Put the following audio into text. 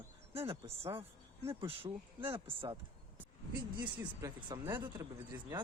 Не написав, не пишу, не написати. Від дієслів з префіксом недо треба відрізняти.